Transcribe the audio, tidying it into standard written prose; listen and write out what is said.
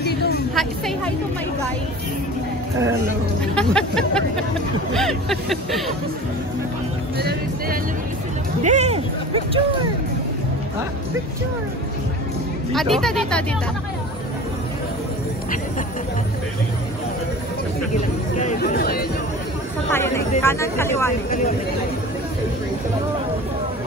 Hi, say hi to my guys. Hello. Hindi! Picture! Ha? Picture! Ah, dito, dito, dito. Saan tayo na? Kanan, kaliwa.